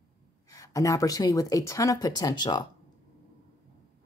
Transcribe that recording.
An opportunity with a ton of potential.